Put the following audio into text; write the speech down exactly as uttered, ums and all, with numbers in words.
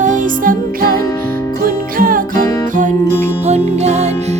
สำคัญ คุณค่าของคนคือผลงาน